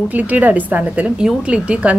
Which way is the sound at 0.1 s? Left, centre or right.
Centre.